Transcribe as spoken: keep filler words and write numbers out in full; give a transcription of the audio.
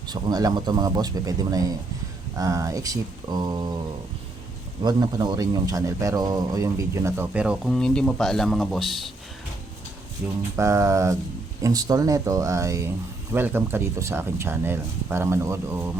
So kung alam mo to mga boss, pwede mo na uh, exit o wag na panoorin yung channel pero o yung video na to. Pero kung hindi mo pa alam mga boss, yung pag-install nito ay welcome ka dito sa aking channel para manood o.